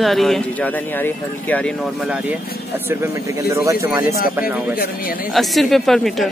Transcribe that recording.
आ रही है। हाँ जी, ज़्यादा नहीं आ रही, हल्की आ रही है, नॉर्मल आ रही है। 80 रुपये मीटर के अंदर होगा, 44 का पन्ना होगा। 80 रुपये पर मीटर।